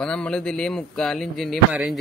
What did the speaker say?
അപ്പൊ നമ്മൾ ഇതില് 3/4 ഇഞ്ചിന്റെയും അര.